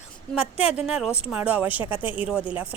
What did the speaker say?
ಮತ್ತೆ ಅದನ್ನು ರೋಸ್ಟ್ ಮಾಡೋ ಅವಶ್ಯಕತೆ ಇರೋದಿಲ್ಲ.